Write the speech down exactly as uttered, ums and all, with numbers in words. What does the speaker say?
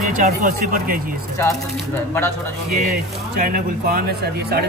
ये चार सौ अस्सी पर के जी है सर। चार सौ अस्सी रुपये, बड़ा छोटा जो ये चाइना गुलफाम है सर, ये साढ़े।